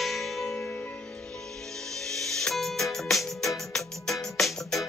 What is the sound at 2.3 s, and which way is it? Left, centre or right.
Music, centre.